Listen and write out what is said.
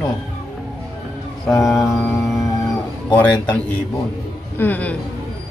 Sa 40 ibon.